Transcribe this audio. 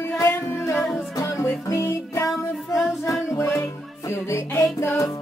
And nose, come with me down the frozen way. Feel the ache of